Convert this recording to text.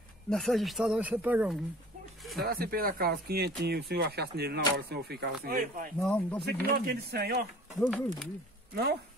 Nessa estrada você pega um. Será se pelo acaso, quinhentinho, o senhor achasse nele na hora, o senhor ficava sem ele? Não, não dá Você que não tem de 100, ó. Deus o livre. Não?